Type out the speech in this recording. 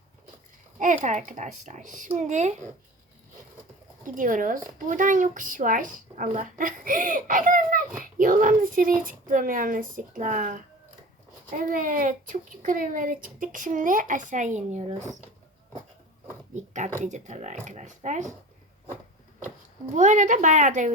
Evet arkadaşlar, şimdi gidiyoruz. Buradan yokuş var. Allah. Arkadaşlar, yoldan dışarıya çıktım yanlışlıkla. Evet, çok yukarılara çıktık. Şimdi aşağı iniyoruz. Dikkatlice tabii arkadaşlar. Bu arada bayağı da